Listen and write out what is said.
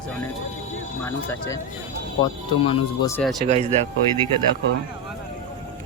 অনেক মানুষ আছে, কত মানুষ বসে আছে গাইস, দেখো এইদিকে দেখো।